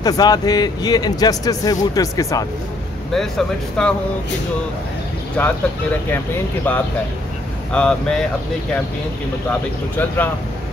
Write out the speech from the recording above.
तजाद है, ये इनजस्टिस है वोटर्स के साथ। मैं समझता हूँ कि जो जहाँ तक मेरा कैंपेन की बात है, मैं अपने कैंपेन के मुताबिक तो चल रहा।